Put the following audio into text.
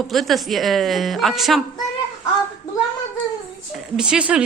Topları da akşam Topları bulamadığımız için bir şey söyleyeceğim.